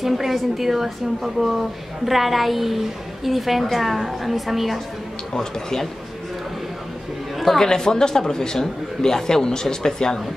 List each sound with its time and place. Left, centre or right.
0.0 s a woman's voice: centre
5.3 s speech: centre
7.5 s speech: left